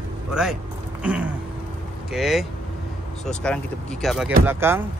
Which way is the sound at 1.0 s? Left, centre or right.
Centre.